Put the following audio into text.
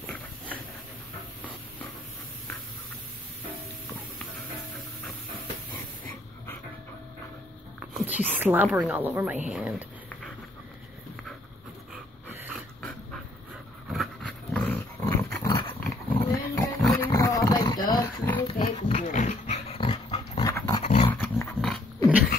She's slobbering all over my hand. Man, you guys are getting her all hyped up. She was okay before.